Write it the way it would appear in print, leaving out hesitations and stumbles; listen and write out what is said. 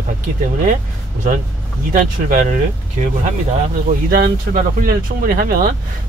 같기 때문에 우선 2단 출발을 교육을 합니다. 그리고 2단 출발을 훈련을 충분히 하면